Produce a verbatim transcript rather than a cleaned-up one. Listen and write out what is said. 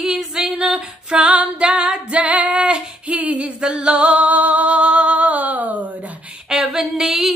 From that day, He is the Lord. Every knee.